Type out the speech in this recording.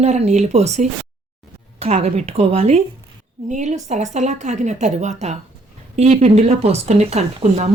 నీళ్ళు పోసి కాగబెట్టుకోవాలి. నీళ్ళు సలసలా కాగిన తరువాత ఈ పిండిలో పోసుకొని కలుపుకుందాము.